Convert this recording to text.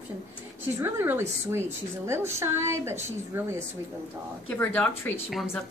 She's really, really sweet. She's a little shy, but she's really a sweet little dog. Give her a dog treat. She warms up.